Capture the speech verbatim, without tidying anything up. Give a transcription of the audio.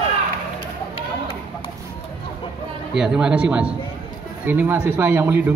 Ya, terima kasih Mas. Ini mahasiswa yang melindungi.